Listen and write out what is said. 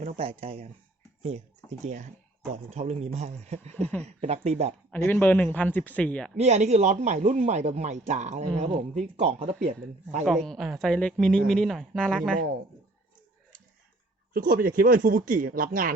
ไม่ต้องแปลกใจกัน นี่จริงๆอะบอกผมชอบเรื่องนี้มากเลย เป็นนักตีแบด อันนี้เป็นเบอร์1014อ่ะ นี่อันนี้คือล็อตใหม่รุ่นใหม่แบบใหม่จ๋าเลยนะครับผมที่กล่องเขาจะเปลี่ยนเป็นไซส์ กล่อง เล็ก ไซส์เล็ก mini mini หน่อย น่ารักนะ มินิมอลทุกคนอย่าคิดว่าเป็นฟูบุกิรับงาน